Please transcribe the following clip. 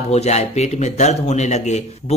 हो जाए, पेट में दर्द होने लगे,